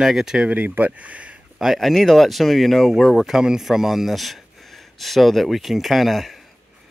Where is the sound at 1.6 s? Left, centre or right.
Centre.